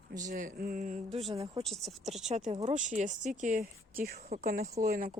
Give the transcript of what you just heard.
Вже дуже не хочеться втрачати гроші. Я стільки тих канехлой.